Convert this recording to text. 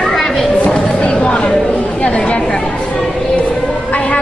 Rabbits. The iguana. Yeah, they're jackrabbits. I have.